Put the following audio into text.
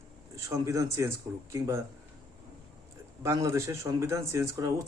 সংবিধান চেঞ্জ করুক, কিংবা বাংলাদেশের সংবিধান চেঞ্জ করা উচিত।